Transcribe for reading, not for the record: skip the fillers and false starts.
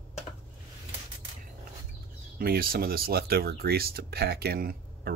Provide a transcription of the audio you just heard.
I'm going to use some of this leftover grease to pack in